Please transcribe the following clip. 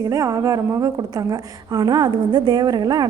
ஆகாரமாக கொடுத்தாங்க. ஆனால் அது வந்து தேவர்களை.